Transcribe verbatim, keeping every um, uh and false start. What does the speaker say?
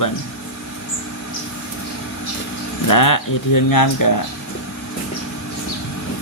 บัด และเฮ็ดเฮือนงามก็